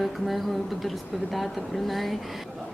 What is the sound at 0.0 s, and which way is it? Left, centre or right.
Speech, centre.